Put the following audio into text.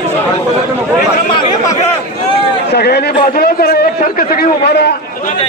सगळ्यांनी बाजूला जरा एकसारखं सगळी उभा राहा.